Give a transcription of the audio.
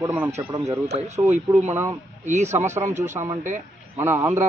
కూడా మనం చెప్పడం జరుగుతాయి. సో ఇప్పుడు మనం ఈ సంవత్సరం చూసామంటే మన ఆంధ్ర.